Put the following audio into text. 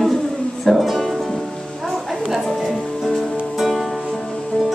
So. I think that's okay.